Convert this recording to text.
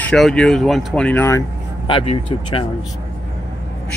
Showed you is 129. I have YouTube channels.